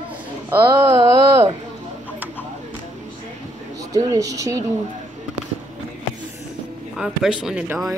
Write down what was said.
Oh, this dude is cheating. Our first one to die.